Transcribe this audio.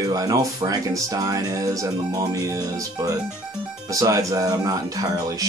I know Frankenstein is and the Mummy is, but besides that, I'm not entirely